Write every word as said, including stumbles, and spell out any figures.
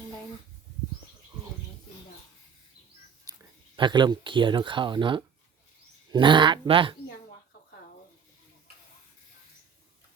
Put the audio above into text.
ได้นะ พักเริ่มเขียวเนาะเขาเนาะ นาดปะ อีหยังวะขาวๆ